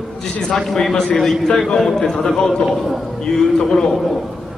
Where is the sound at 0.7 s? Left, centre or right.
Centre.